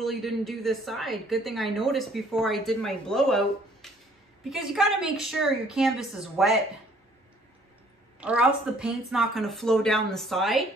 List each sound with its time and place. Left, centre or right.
0.0 s a woman's voice: centre
8.2 s a woman's voice: centre